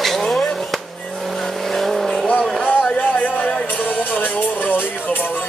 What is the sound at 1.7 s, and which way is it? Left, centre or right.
Vehicle, centre.